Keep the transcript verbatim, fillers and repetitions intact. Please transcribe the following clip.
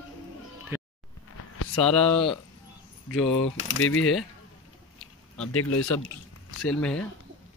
सारा जो बेबी है आप देख लो, ये सब सेल में है।